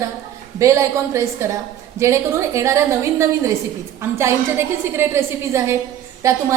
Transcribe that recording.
Bell icon press करा, जेणेकरून येणाऱ्या नवीन नवीन रेसिपीज, आमच्या आईंच्या देखील सिक्रेट रेसिपीज आहेत, त्या तुम्हाला.